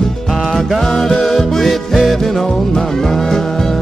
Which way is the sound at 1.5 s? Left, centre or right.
Centre.